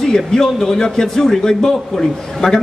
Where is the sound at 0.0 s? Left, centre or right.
Centre.